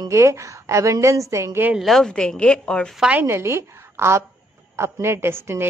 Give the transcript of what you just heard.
Abundance देंगे, love देंगे और फाइनली आप अपने डेस्टिनेशन।